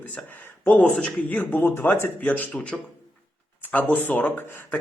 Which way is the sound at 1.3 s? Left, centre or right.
Left.